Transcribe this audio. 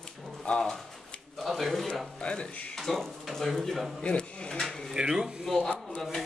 A to je hodina. A jedeš. Co? A to je hodina. Jedeš. Jedu? No ano, na dvě.